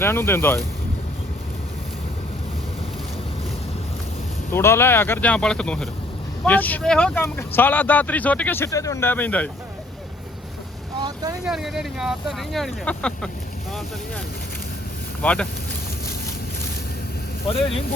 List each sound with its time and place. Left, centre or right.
0.0 s speech: centre
4.5 s speech: centre
11.0 s vehicle: centre
11.4 s speech: centre
15.2 s speech: centre